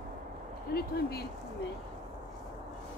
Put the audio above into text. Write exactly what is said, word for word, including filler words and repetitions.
Kan du ta en bild på mig?